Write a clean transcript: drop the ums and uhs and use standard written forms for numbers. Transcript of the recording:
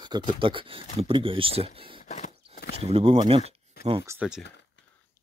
Как-то так напрягаешься, что в любой момент... О, кстати,